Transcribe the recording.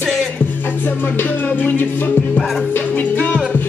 I tell my girl when you fuck me, better fuck me good.